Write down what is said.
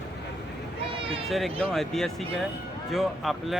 Picture एकदम ऐतिहासिक आहे, जो आपल्या.